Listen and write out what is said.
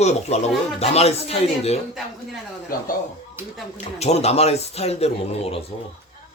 먹지 말라고요? 나만의 스타일인데요. 여기 따면 큰일 나거든. 안 따. 여기 따면 큰일 나. 저는 나만의 스타일대로 먹는 거라서.